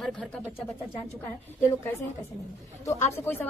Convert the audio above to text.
हर घर का बच्चा बच्चा जान चुका है ये लोग कैसे हैं कैसे नहीं हैं। तो आपसे कोई सवाल।